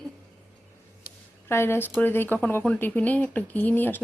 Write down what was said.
Fried rice করে দিই কখন কখন টিফিনে, একটা ঘি নিয়ে আসলাম।